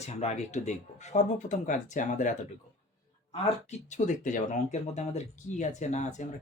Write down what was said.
আমরা আগে একটু দেখব। সর্বপ্রথম কাজ হচ্ছে আমাদের এতটুকু, আর কিচ্ছু দেখতে যাব না। অঙ্কের মধ্যে আমাদের কি আছে না আছে আমরা।